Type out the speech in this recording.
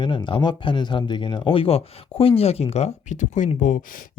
암호화폐 하는 사람들에게는 이거 코인 이야기인가? 비트코인 뭐.